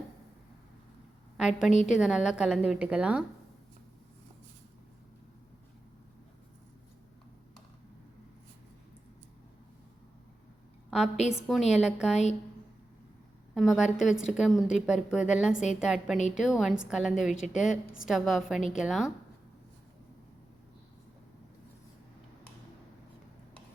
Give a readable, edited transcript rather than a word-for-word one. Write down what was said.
Add பண்ணிவிட்டு இதை நல்லா கலந்து விட்டுக்கலாம். ஹாஃப் டீஸ்பூன் ஏலக்காய், நம்ம வறுத்து வச்சுருக்கிற முந்திரி பருப்பு இதெல்லாம் சேர்த்து ஆட் பண்ணிவிட்டு ஒன்ஸ் கலந்து விட்டுட்டு ஸ்டவ் ஆஃப் பண்ணிக்கலாம்.